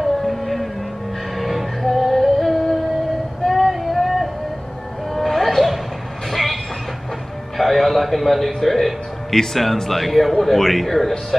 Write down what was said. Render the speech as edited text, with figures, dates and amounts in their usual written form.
How y'all liking my new threads? He sounds like Yeah, whatever. Woody. You're in a